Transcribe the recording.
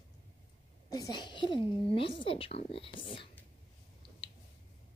There's a hidden message on this.